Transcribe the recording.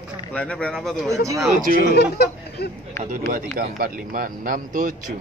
Plannya plan apa tuh? 7. 1, 2, 3, 4, 5, 6, 7.